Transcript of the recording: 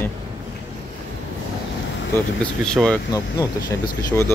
Тоже бесключевая кнопка, ну точнее бесключевой.